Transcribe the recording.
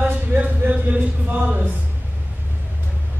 Gewertet wird, die ihr nicht gefahren ist.